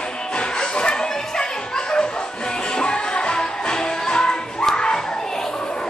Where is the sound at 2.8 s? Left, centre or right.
Left.